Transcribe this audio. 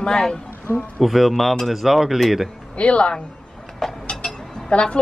Amai. Hoeveel maanden is dat al geleden? Heel lang. Ik ben afgelopen.